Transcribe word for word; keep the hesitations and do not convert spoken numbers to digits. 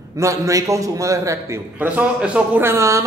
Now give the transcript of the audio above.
No, no hay consumo de reactivos. Pero eso, eso ocurre nada más.